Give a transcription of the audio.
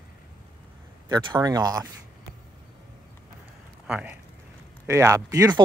They're turning off. All right. Yeah, beautiful.